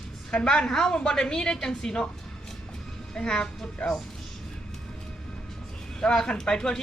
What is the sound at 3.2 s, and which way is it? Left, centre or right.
Speech, centre.